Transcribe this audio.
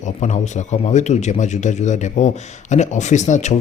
open house રાખવામાં આવ્યું હતું, જેમાં જુદા જુદા ડેપો અને ઓફિસના